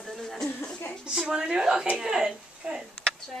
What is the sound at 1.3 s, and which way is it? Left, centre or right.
Speech, right.